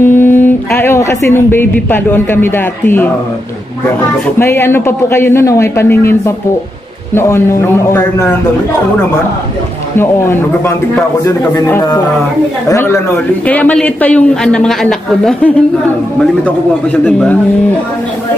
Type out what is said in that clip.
Ay, oh, kasi nung baby pa doon kami dati. Kaya pagka May ano pa po kayo noon, no? May paningin pa po noon, noon. Nung time na nandun, oo naman. Noon. Nagbabantik pa ako dyan, kami nila, ay, wala Noli. Kaya maliit pa yung mga anak ko noon. Malimit ako pumapasyal din ba?